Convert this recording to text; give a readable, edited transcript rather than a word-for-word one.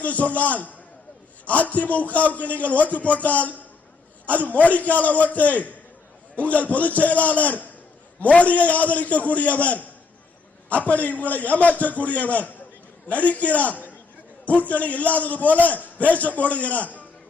சொன்னால் அதிமுகவுக்கு நீங்கள் ஓட்டு போட்டால் அது மோடிக்கான ஓட்டு. உங்கள் பொதுச் செயலாளர் மோடியை ஆதரிக்கக்கூடியவர், அப்படி உங்களை ஏமாற்றக்கூடியவர், நடிக்கிறார், கூட்டணி இல்லாதது போல வேஷம் போடுகிறார்.